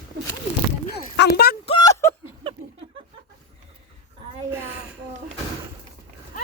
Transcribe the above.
Ang bag ko! Ay, ako.